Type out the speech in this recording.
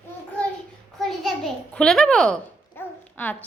খুলে যাবে। খুলে দেবো? আচ্ছা।